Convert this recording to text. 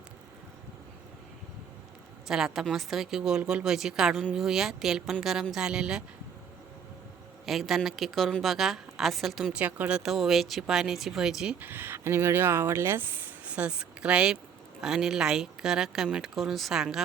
चला आता मस्तपैकी गोल गोल भजी काढून घेऊया. तेल पण गरम झालेलं आहे. एकदा नक्की करून बघा असेल तुमच्याकडं तर ओव्याची पाण्याची भजी. आणि व्हिडिओ आवडल्यास सबस्क्राईब आणि लाईक करा, कमेंट करून सांगा.